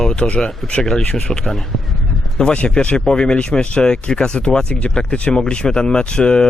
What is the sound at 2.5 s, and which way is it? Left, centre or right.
Speech, left.